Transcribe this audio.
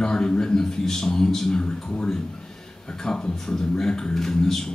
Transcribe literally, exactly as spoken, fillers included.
Already written a few songs, and I recorded a couple for the record, and this